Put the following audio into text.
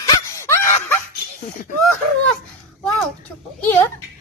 Ruas. Wow, cukup iya.